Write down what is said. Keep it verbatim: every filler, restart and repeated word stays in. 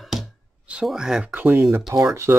So I have cleaned the parts up.